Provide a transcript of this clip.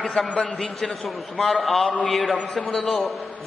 సంబంధించిన సుమారు 6-7 అంశములలో.